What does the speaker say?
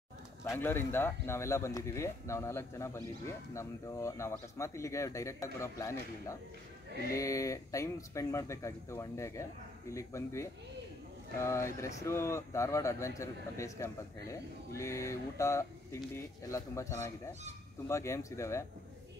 ಬ್ಯಾಂಗ್ಳೂರಿಂದ ನಾವೆಲ್ಲ ಬಂದಿದ್ದೀವಿ. ನಾವು ನಾಲ್ಕು ಜನ ಬಂದಿದ್ವಿ. ನಾವು ಅಕಸ್ಮಾತ್ ಇಲ್ಲಿಗೆ ಡೈರೆಕ್ಟಾಗಿ ಬರೋ ಪ್ಲ್ಯಾನ್ ಇರಲಿಲ್ಲ. ಇಲ್ಲಿ ಟೈಮ್ ಸ್ಪೆಂಡ್ ಮಾಡಬೇಕಾಗಿತ್ತು ಒನ್ ಡೇಗೆ. ಇಲ್ಲಿಗೆ ಬಂದ್ವಿ. ಇದ್ರ ಹೆಸರು ಧಾರವಾಡ adventure base camp ಅಂತ ಹೇಳಿ. ಇಲ್ಲಿ ಊಟ ತಿಂಡಿ ಎಲ್ಲ ತುಂಬ ಚೆನ್ನಾಗಿದೆ. ತುಂಬ ಗೇಮ್ಸ್ ಇದ್ದಾವೆ.